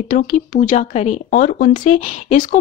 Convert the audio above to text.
की पूजा करें और उनसे इसको।